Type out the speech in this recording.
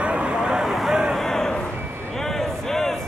Yes.